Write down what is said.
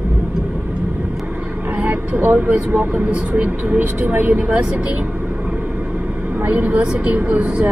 I had to always walk on the street to reach to my university. My university was